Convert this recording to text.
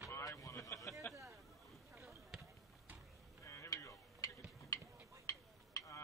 By one another. And here we go.